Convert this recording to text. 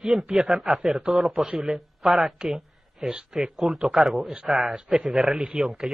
Y empiezan a hacer todo lo posible para que este culto cargo, esta especie de religión que